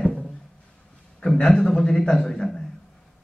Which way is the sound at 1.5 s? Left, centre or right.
Left.